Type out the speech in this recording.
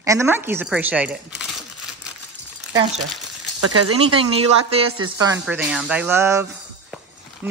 And the monkeys appreciate it, don't you? Because anything new like this is fun for them. They love